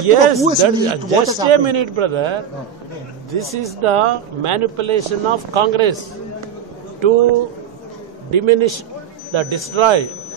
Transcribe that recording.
Yes, just a minute, brother. This is the manipulation of Congress to diminish, the destroy.